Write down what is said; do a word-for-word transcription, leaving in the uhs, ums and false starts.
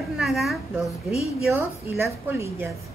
Los grillos y las polillas.